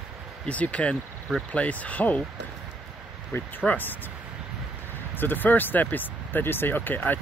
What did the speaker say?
is you can replace hope with trust. So the first step is that you say, okay, I